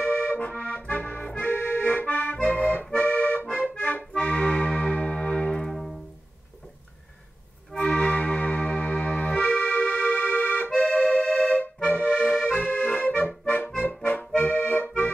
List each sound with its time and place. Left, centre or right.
0.0 s accordion: left
2.3 s accordion: left
4.2 s music: left
5.7 s music: centre
7.7 s music: centre; by 10.7 s left
11.1 s music: left
11.8 s accordion: left
14.3 s accordion: left